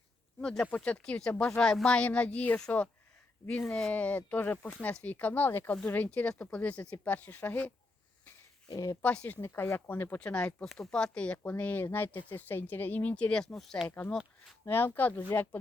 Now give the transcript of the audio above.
Ну, для початківця бажаю, маємо надію, що він теж почне свій канал, яка дуже інтересно подивитися ці перші шаги пасічника, як вони починають поступати, як вони, знаєте, це все інтересно, їм інтересно все. Ну, я вам кажу, як.